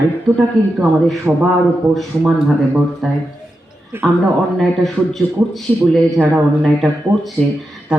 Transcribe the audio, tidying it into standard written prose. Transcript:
দায়িত্বটা কিন্তু আমাদের সবার উপর সমানভাবে বর্তায়। আমরা অন্যায়টা সহ্য করছি বলে যারা অন্যায়টা করছে তারা।